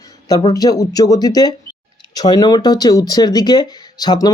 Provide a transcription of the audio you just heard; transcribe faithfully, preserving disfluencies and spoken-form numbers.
তারপর হচ্ছে উচ্চ গতিতে, ছয় নম্বরটা হচ্ছে উৎসের দিকে, সাত নম্বর।